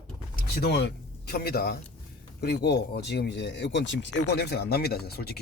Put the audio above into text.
시동을 켭니다. 그리고 지금 이제 에어컨, 지금 에어컨 냄새가 안 납니다. 솔직히.